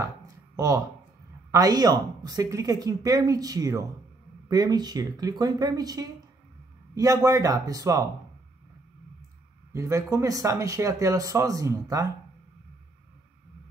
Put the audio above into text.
Ó, aí, ó, você clica aqui em permitir, ó. Permitir. Clicou em permitir e aguardar, pessoal. Ele vai começar a mexer a tela sozinho, tá?